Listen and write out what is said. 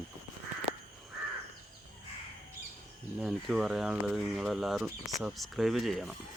പിന്നെ എനിക്ക് പറയാനുള്ളത്, നിങ്ങളെല്ലാവരും സബ്സ്ക്രൈബ് ചെയ്യണം.